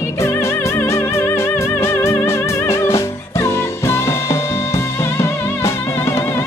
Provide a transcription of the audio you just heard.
Girl.